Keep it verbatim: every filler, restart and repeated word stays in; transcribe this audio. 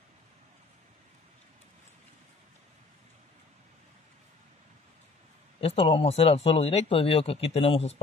Esto lo vamos a hacer al suelo directo debido a que aquí tenemos espacio.